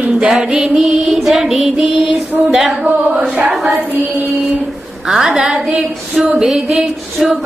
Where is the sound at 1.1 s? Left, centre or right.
Centre.